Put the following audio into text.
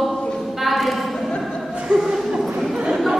Padre. Non.